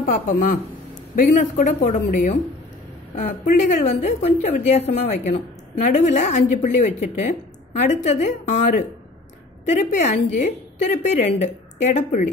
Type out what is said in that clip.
பார்ப்போமா? பிகினர்ஸ் கூட போட முடியும். புள்ளிகள் வந்து கொஞ்சம் வித்தியாசமாக வைக்கணும். நடுவில் 5 புள்ளி வச்சுட்டு அடுத்தது 6, திருப்பி 5, திருப்பி 2 எடப்புள்ளி.